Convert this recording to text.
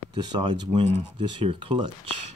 decides when this here clutch.